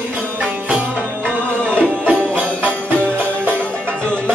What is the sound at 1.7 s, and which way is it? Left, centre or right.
Music, right.